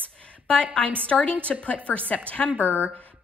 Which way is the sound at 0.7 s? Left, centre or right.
Left.